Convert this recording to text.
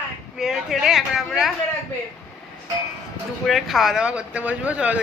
মেরে ঠেড়ে এখন আমরা দুপুরের খাওয়া দাওয়া করতে বসবো। চলো।